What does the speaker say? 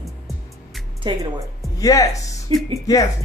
Take it away. Yes. Yes.